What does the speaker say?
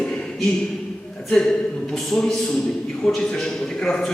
І це, ну, по совість судить. І хочеться, щоб от якраз цю.